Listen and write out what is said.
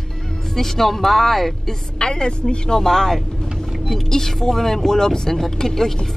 Ist nicht normal. Ist alles nicht normal. Bin ich froh, wenn wir im Urlaub sind. Das könnt ihr euch nicht